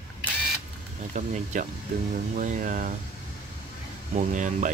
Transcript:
Hai cấp nhanh chậm tương ứng với 1700.